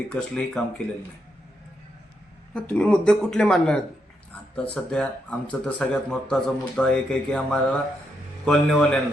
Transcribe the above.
कसलंही काम केलेलं नाही. तुम्ही मुद्दे कुठले मांडणार आहेत? आता सध्या आमचं तर सगळ्यात महत्त्वाचा मुद्दा एक आहे की आम्हाला कॉलनीवाल्यांना.